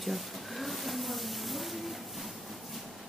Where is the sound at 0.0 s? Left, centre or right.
Centre.